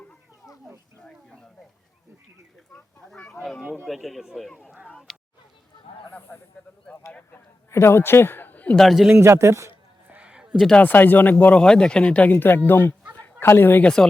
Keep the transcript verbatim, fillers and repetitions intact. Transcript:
মুখ দেখে গেছে। এটা হচ্ছে দার্জিলিং জাতের, যেটা সাইজে অনেক বড় হয়। দেখেন, এটা কিন্তু একদম খালি হয়ে গেছে।